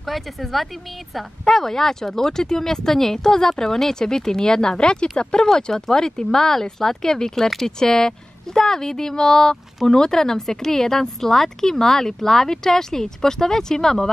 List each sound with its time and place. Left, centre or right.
0.0 s speech: centre